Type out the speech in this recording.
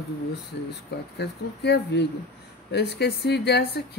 2, 3, 4, coloquei a vírgula. Eu esqueci dessa aqui.